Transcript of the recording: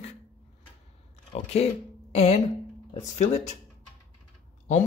Okay, and let's fill it.